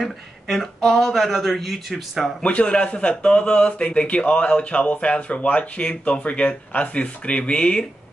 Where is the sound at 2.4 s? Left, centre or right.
Left.